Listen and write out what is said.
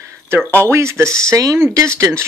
They're always the same distance.